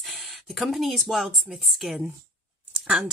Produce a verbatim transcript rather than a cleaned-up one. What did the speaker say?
The company is Wildsmith Skin, and